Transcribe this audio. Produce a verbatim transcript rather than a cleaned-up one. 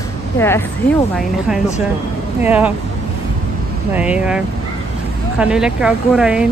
Ja, echt heel weinig mensen. Ja. Nee, maar we gaan nu lekker Agora in.